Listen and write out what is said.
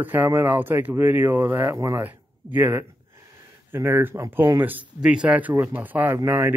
Coming, I'll take a video of that when I get it. And there, I'm pulling this dethatcher with my 590.